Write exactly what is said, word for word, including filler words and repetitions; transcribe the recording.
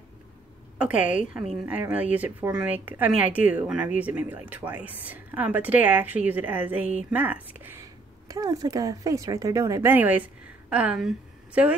Okay, I mean, I don't really use it for my make. I mean, I do, when I've used it maybe like twice. Um, but today I actually use it as a mask. Kind of looks like a face right there, don't it? But anyways, um, so it